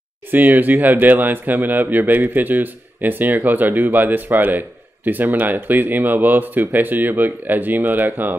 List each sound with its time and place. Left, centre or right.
0.3 s speech: right